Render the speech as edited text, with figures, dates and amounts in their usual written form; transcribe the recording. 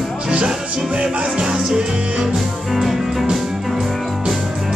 J'ai jamais soulevé ma.